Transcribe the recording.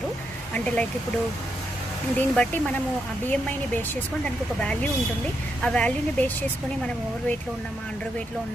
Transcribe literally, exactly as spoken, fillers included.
అంటే లైక్ ఇప్పుడు దీన్ని బట్టి మనము ఆ బిఎంఐని బేస్ చేసుకొని దానికి ఒక వాల్యూ ఉంటుంది. ఆ వాల్యూని బేస్ చేసుకొని మనం ఓవర్ వెయిట్లో ఉన్నామా, అండర్ వెయిట్లో ఉన్నామా.